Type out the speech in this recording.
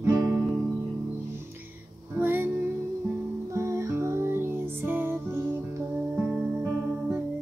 When my heart is heavy burden.